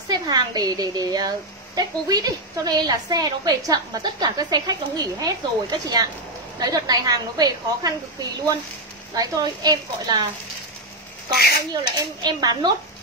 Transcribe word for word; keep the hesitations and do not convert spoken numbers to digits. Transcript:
Xếp hàng để để để uh, test Covid ấy, cho nên là xe nó về chậm mà tất cả các xe khách nó nghỉ hết rồi các chị ạ. Đấy, đợt này hàng nó về khó khăn cực kỳ luôn. Đấy, thôi em gọi là còn bao nhiêu là em em bán nốt.